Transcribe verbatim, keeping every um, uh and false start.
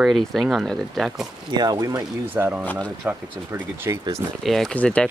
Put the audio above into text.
Pretty thing on there, the decal. Yeah, we might use that on another truck. It's in pretty good shape, isn't it? Yeah, because the decal.